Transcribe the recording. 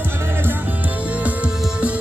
กันได้นะจ๊ะ